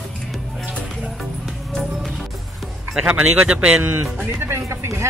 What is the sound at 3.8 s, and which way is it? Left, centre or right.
Speech, right.